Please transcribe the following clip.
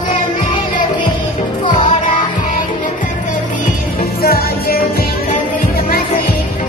Melody, qora.